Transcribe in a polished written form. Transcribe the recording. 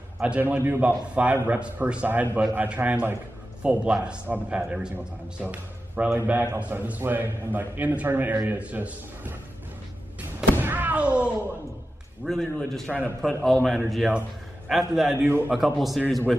I generally do about 5 reps per side, but I try and like full blast on the pad every single time. So right leg back, I'll start this way, and like in the tournament area, it's just ow! Really, really just trying to put all my energy out. After that, I do a couple series with